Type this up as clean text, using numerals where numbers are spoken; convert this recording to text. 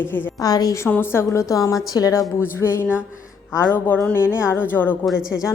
রেখে যায়। আর এই সমস্যাগুলো তো আমার ছেলেরা বুঝবেই না, আরও বড় এনে আরও জড়ো করেছে জানো।